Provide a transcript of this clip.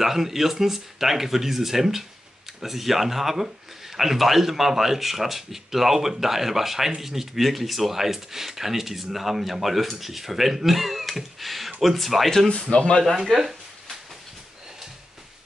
Sachen. Erstens, danke für dieses Hemd, das ich hier anhabe. An Waldemar Waldschratt. Ich glaube, da er wahrscheinlich nicht wirklich so heißt, kann ich diesen Namen ja mal öffentlich verwenden. Und zweitens, nochmal danke.